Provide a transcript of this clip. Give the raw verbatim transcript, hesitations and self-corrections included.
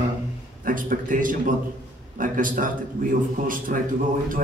Expectation, but like I started, we of course try to go into.